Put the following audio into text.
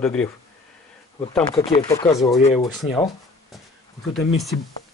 Подогрев. Вот там, как я и показывал, я его снял. Вот в этом месте.